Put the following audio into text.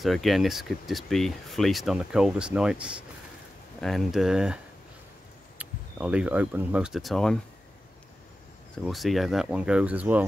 So again, this could just be fleeced on the coldest nights, and I'll leave it open most of the time. So we'll see how that one goes as well.